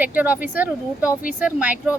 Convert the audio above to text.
Sector officer, route officer, micro.